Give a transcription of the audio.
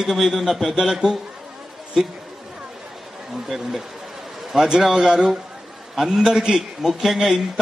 మీద ఉన్న పెద్దలకు, వజ్రరావు గారు, అందరికీ ముఖ్యంగా ఇంత.